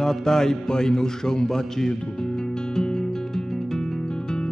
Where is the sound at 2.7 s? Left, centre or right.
Centre.